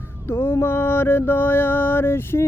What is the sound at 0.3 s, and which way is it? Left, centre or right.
Mantra, left.